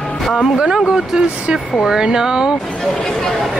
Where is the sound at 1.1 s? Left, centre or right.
Centre.